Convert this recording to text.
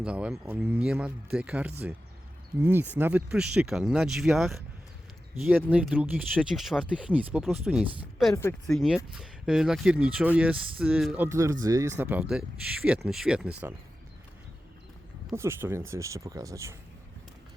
On nie ma deka rdzy. Nic, nawet pryszczyka. Na drzwiach jednych, drugich, trzecich, czwartych, nic. Po prostu nic. Perfekcyjnie lakierniczo jest od rdzy, jest naprawdę świetny, świetny stan. No cóż to więcej jeszcze pokazać.